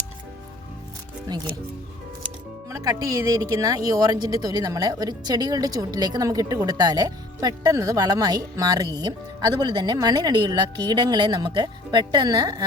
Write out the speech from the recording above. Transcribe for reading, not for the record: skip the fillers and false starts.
നോക്കിയേ, നമ്മൾ കട്ട് ചെയ്തിരിക്കുന്ന ഈ ഓറഞ്ചിന്റെ തൊലി നമ്മൾ ഒരു ചെടികളുടെ ചുവട്ടിലേക്ക് നമുക്ക് ഇട്ട് കൊടുത്താൽ പെട്ടെന്ന് വളമായി മാറുകയും അതുപോലെ തന്നെ മണ്ണിനടിയിലുള്ള കീടങ്ങളെ നമുക്ക് പെട്ടെന്ന്